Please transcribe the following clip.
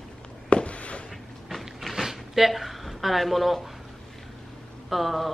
で、洗い物。